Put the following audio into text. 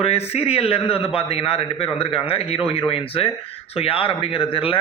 ஒரு சீரியல்லேருந்து வந்து பார்த்தீங்கன்னா ரெண்டு பேர் வந்திருக்காங்க, hero heroines. So யார் அப்படிங்கிறது தெரில.